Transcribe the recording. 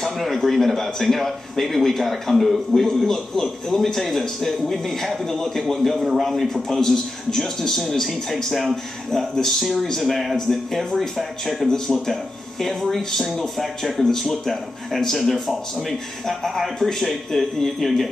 Come to an agreement about saying, you know what, maybe we got to come to... Look, let me tell you this. We'd be happy to look at what Governor Romney proposes just as soon as he takes down the series of ads that every fact checker that's looked at them, every single fact checker that's looked at them and said they're false. I mean, I appreciate, again,